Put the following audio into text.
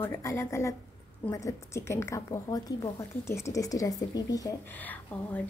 और अलग अलग मतलब चिकन का बहुत ही tasty tasty recipe भी है। और।